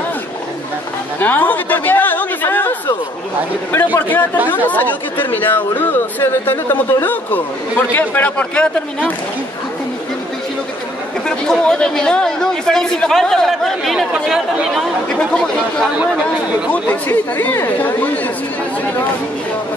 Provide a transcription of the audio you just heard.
No. ¿Cómo que terminá? ¿De dónde salió eso? ¿Pero por qué va a terminar? ¿De dónde salió que es terminado, boludo? O sea, estamos todos locos. ¿Por qué? ¿Pero por qué va a terminar? ¿Pero cómo va a terminar? No, pero si falta para termine, ¿por qué va a terminar? ¿Y pero cómo? Ah, bueno, se ejecute, sí, está bien.